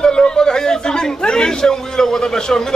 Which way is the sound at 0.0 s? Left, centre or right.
Centre.